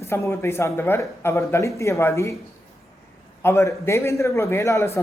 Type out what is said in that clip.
சமூகத்தை சார்ந்தவர். அவர் தலித்தியவாதி. அவர் தேவேந்திரகுல வேளாளர்.